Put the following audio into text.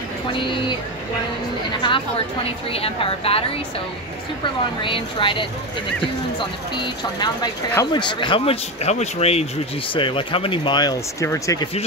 21 and a half or 23 amp hour battery, so super long range. Ride it in the dunes, on the beach, on mountain bike trails. How much range would you say? Like how many miles, give or take? If you're